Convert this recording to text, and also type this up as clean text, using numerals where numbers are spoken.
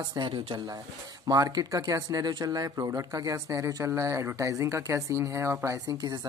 Scenario चल रहा है, मार्केट का क्या सिनेरियो चल रहा है, प्रोडक्ट का क्या सिनेरियो चल रहा है, एडवर्टाइजिंग का क्या सीन है और प्राइसिंग किस हिसाब।